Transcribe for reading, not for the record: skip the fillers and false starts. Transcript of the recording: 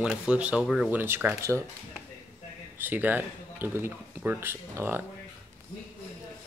When it flips over, it wouldn't scratch up. See that? It really works a lot.